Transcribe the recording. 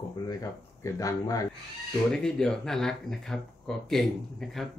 กบเลยครับเกิดดังมาก ตัวเล็กนิดเดียวน่ารักนะครับ ก็เก่งนะครับ